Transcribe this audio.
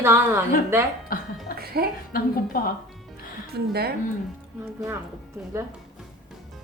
나는 아닌데? 그래? 난 고파. 고픈데? 난 그냥 안 고픈데?